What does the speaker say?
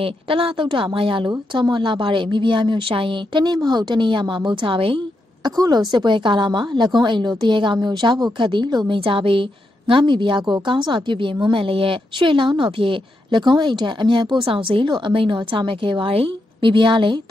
တလသုတ်တမာယာလိုချောမောလှပတဲ့မိဖုရားမျိုးရှာရင်တနေ့မဟုတ်တနေ့ရမှာမဟုတ်ချပဲ။အခုလိုစစ်ပွဲကာလမှာလကုန်းအိမ်လိုတရေကောင်းမျိုးရဖို့ခက်သည်လို့မိန့်ကြားပြီးငါမိဖုရားကိုကောင်းစွာပြုပြင်မွမ်းမံလျက်ရွှေလောင်းတော်ဖြင့်လကုန်းအိမ်ထံအမြန်ပို့ဆောင်စေလို့အမိန့်တော်ချမှတ်ခဲ့ပါတယ်။မိဖုရားလည်း